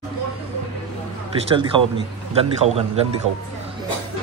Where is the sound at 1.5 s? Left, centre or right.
Centre.